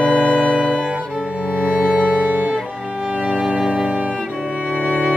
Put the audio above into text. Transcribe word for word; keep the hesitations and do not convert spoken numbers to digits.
(no speech)